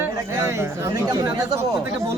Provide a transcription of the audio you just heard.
এটা কি আমরা নিয়ে যাবো?